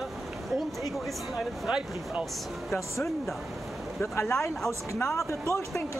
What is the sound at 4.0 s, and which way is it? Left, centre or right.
Speech, left.